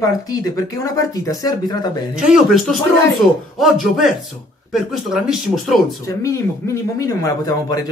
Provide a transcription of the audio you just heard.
Partite, perché una partita se arbitrata bene. Cioè io per sto stronzo oggi ho perso. Per questo grandissimo stronzo. Cioè minimo, minimo, minimo la potevamo pareggiare.